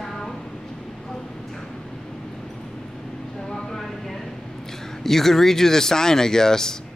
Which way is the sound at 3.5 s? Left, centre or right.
Centre.